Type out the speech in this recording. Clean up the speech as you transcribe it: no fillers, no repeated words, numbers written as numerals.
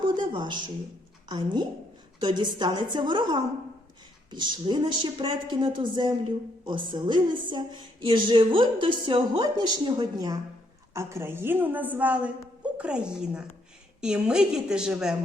Буде вашою, а ні, то дістанеться ворогам. Пішли наші предки на ту землю, оселилися і живуть до сьогоднішнього дня. А країну назвали Україна. І ми, діти, живемо.